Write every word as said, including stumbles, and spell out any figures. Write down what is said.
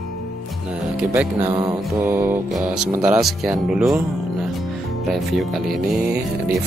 Nah, oke baik. Nah, untuk uh, sementara sekian dulu. Nah, review kali ini di.